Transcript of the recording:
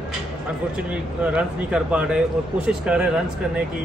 Unfortunately run नहीं कर पा रहे और कोशिश कर रहे हैं रन करने की।